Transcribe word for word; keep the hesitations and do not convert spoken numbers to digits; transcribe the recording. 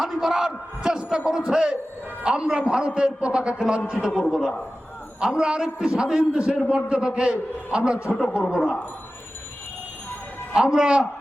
হানি করার চেষ্টা করেছে। আমরা ভারতের পতাকাকে লাঞ্ছিত করব না, আমরা আরেকটি স্বাধীন দেশের মর্যাদাকে আমরা ছোট করব না। আমরা।